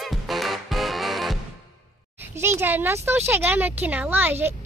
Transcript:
Gente, nós estamos chegando aqui na loja.